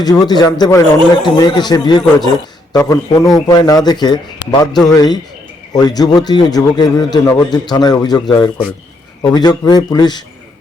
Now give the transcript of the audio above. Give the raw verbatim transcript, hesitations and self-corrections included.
যুবতী জানতে পারেন অন্য একটি মেয়েকে সে বিয়ে করেছে, তখন কোনো উপায় না দেখে বাধ্য হয়েই ওই যুবতী ওই যুবকের বিরুদ্ধে নবদ্বীপ থানায় অভিযোগ দায়ের করেন। অভিযোগ পেয়ে পুলিশ।